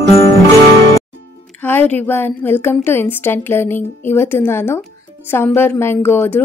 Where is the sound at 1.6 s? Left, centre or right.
Centre.